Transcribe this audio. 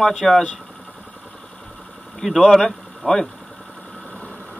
Matiasi. Que dó, né? Olha.